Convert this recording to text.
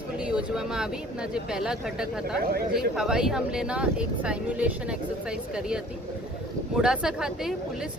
યોજવામાં આવી. એમના જે પહેલા ઘટક હતા, જે હવાઈ હમલેના એક સાઇમ્યુલેશન એક્સરસાઇઝ કરી હતી. મોડાસા ખાતે પોલીસ.